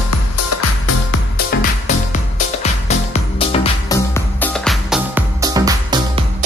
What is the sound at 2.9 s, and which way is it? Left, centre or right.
Music, centre.